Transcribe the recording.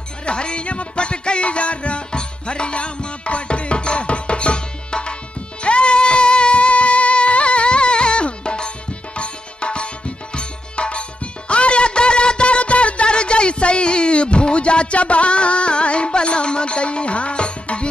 अरे हरियम पटकई जा रहा, हरियम पटके। अरे दर दर दर दर जैसे भूजा चबाई बलम कई। हाँ।